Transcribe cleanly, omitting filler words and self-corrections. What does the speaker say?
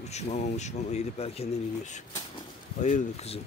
Uçmama uçmama gelip erkenden iniyorsun. Hayırdır kızım?